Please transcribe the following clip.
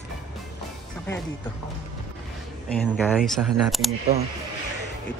Saan kaya dito? Ayan guys, hahanapin niyo to.